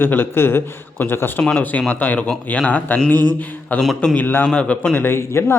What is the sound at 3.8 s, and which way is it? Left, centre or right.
Speech, centre.